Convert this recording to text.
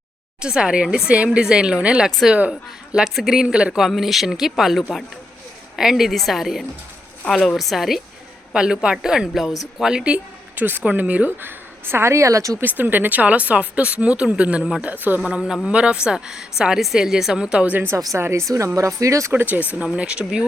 Next sari అండి, same డిజైన్లోనే Lux green colour కాంబినేషన్కి పళ్ళు పార్ట్. అండ్ ఇది శారీ అండి, ఆల్ ఓవర్ శారీ, పళ్ళు part and blouse. Quality చూసుకోండి మీరు. శారీ అలా చూపిస్తుంటేనే చాలా సాఫ్ట్, స్మూత్ ఉంటుందన్నమాట. సో మనం number of saris sale చేసాము, thousands of saris, number of videos కూడా చేస్తున్నాము. నెక్స్ట్.